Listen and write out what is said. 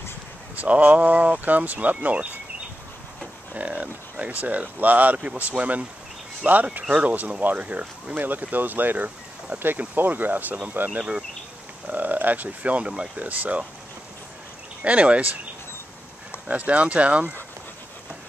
This all comes from up north. And like I said, a lot of people swimming, a lot of turtles in the water here. We may look at those later. I've taken photographs of them, but I've never actually filmed them like this. So anyways, that's downtown.